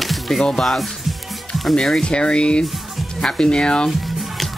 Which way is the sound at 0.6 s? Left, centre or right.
Centre.